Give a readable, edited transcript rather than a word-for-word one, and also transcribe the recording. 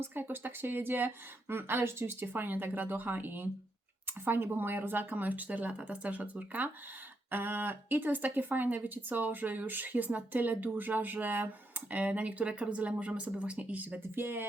Jakoś tak się jedzie, ale rzeczywiście fajnie tak radocha i fajnie, bo moja Rozalka ma już 4 lata, ta starsza córka. I to jest takie fajne, wiecie co, że już jest na tyle duża, że na niektóre karuzele możemy sobie właśnie iść we dwie.